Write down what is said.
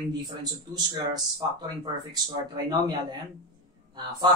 Difference of two squares, factoring perfect square trinomial, and